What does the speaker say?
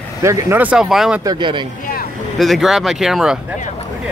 Notice how violent they're getting. Yeah. They grab my camera.